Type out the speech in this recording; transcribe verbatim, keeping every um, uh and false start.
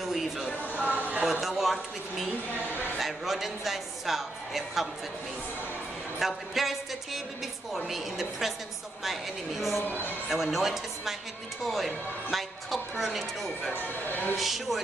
No evil, for thou art with me, thy rod and thy staff, they comfort me. Thou preparest a table before me in the presence of my enemies. Thou anointest my head with oil, my cup runneth over. Surely.